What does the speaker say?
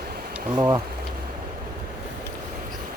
일로 와.